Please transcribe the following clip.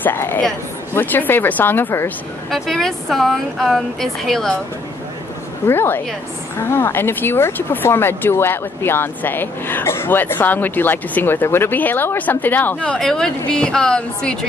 Yes. What's your favorite song of hers? My favorite song is Halo. Really? Yes. Ah, and if you were to perform a duet with Beyoncé, what song would you like to sing with her? Would it be Halo or something else? No, it would be Sweet Dreams.